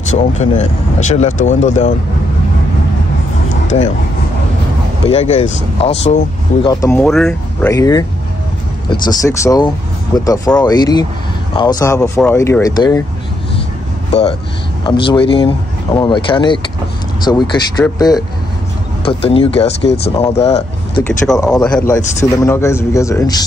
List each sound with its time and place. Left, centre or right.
0.4 s speech: left
5.1 s speech: left
6.7 s a man's voice: centre
7.7 s a man's voice: centre
14.9 s a man's voice: left
21.0 s a man's voice: centre